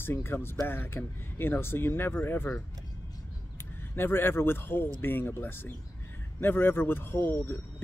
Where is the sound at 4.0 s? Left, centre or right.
Left.